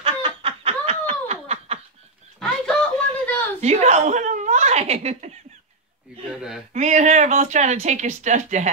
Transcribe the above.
No! I got one of those. You got one of mine. You got a. Me and her are both trying to take your stuff, Dad.